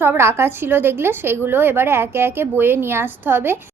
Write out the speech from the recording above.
সব রাখা ছিল দেখলে, সেগুলো এবারে একে একে বয়ে নিয়ে আসতে হবে।